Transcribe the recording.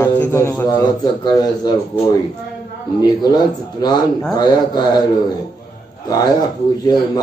स्वागत करे सब कोई, निकलत प्राण काया काहे रोए, काया पूछे।